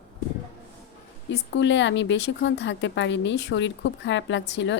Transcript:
স্কুলে আমি বেশিক্ষণ থাকতে পারিনি, শরীর খুব খারাপ লাগছিল।